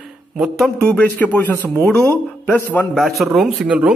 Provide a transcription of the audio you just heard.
మొత్తం 2 BHK positions 3 plus 1 bachelor room, single room.